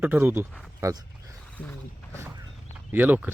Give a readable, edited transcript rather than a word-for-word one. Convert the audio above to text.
ठरवतो आज, ये लवकर.